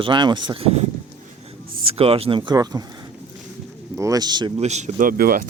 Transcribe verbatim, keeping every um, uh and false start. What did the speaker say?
Наближаємося так з кожним кроком ближче і ближче до бювету.